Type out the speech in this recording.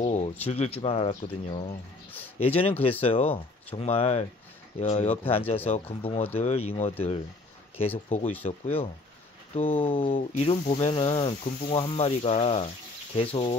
즐길 줄만 알았거든요. 예전엔 그랬어요. 정말 옆에 앉아서 금붕어들, 잉어들 계속 보고 있었고요. 또 이름 보면은 금붕어 한 마리가 계속.